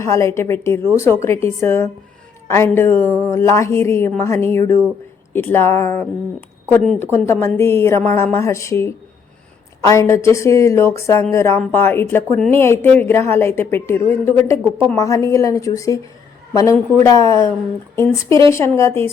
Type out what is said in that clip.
అయితే పెట్టిర్రు. Socrates and Lahiri మహనీయుడు, ఇట్లా కొంతమంది రమణ మహర్షి అండ్ వచ్చేసి లోక్సాంగ్ రాంపా, ఇట్లా కొన్ని అయితే విగ్రహాలు అయితే పెట్టిర్రు. ఎందుకంటే గొప్ప మహనీయులను చూసి మనం కూడా ఇన్స్పిరేషన్గా.